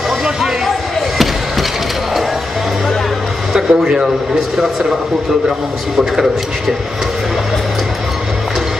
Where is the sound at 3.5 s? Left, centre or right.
Centre.